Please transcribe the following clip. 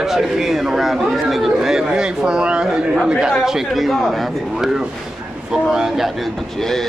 Check in around these niggas, man. If you ain't from around here, you really got to check in, man, for real. Fuck around, got there, get your ass.